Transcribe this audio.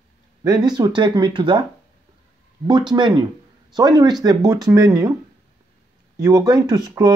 Then this will take me to the boot menu. So when you reach the boot menu, you are going to scroll.